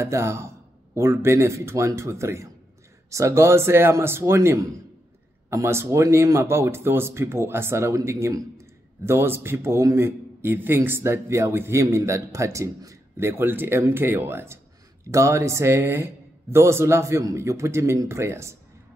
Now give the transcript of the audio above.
Will benefit 1, 2, 3. So God said, I must warn him. I must warn him about those people who are surrounding him. Those people whom he thinks that they are with him in that party. They call it MK or what. God say, those who love him, you put him in prayers.